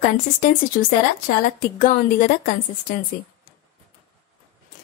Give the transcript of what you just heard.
Consistency చూసారా, చాలా థిక్గా ఉంది కదా కన్సిస్టెన్సీ.